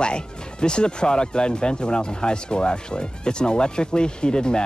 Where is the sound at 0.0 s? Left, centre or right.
Left.